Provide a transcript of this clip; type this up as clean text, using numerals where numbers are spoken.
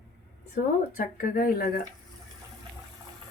So చక్కగా ఇలాగా.